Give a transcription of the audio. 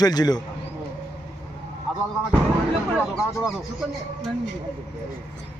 ফেলছিল।